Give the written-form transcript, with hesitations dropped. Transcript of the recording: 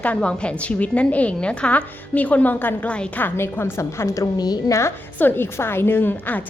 การวางแผนชีวิตนั่นเองนะคะ มีคนมองกันไกลค่ะในความสัมพันธ์ตรงนี้นะ ส่วนอีกฝ่ายหนึ่งอาจ